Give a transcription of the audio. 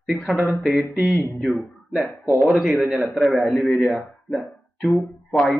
630 into അല്ലെ 4 ചെയ്ത് കഴിഞ്ഞാൽ എത്ര വാല്യൂ വരിക അല്ലെ? 25.